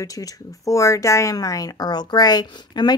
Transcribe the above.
224 Diamine Earl Grey, and my